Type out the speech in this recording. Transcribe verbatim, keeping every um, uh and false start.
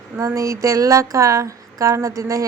ನಾನು ಇದೆಲ್ಲ ಕಾರಣದಿಂದ.